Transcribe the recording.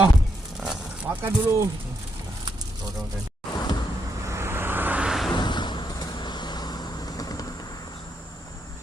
Makan dulu. Makan, makan.